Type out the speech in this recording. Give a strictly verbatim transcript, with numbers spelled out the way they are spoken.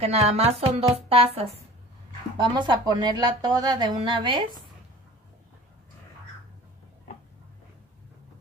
Que nada más son dos tazas. Vamos a ponerla toda de una vez.